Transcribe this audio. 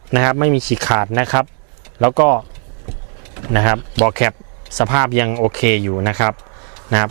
นะครับ ไม่มีฉีกขาดนะครับ แล้วก็ นะครับเบาะแคปสภาพยังโอเคอยู่นะครับ นะครับ